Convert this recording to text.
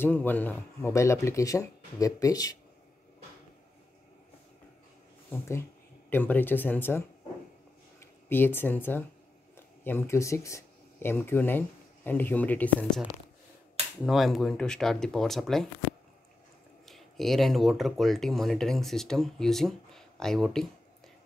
One mobile application web page. Okay, temperature sensor, pH sensor, MQ6, MQ9 and humidity sensor. Now I am going to start the power supply. Air and water quality monitoring system using IoT.